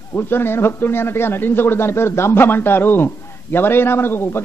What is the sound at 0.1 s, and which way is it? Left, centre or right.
A man's voice, left.